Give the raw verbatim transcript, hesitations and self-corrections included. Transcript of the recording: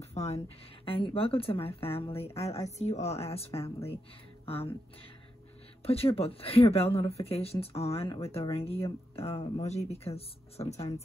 Fun, and welcome to my family. I, I see you all as family. Um, put your, your bell notifications on with the ringy uh, emoji, because sometimes.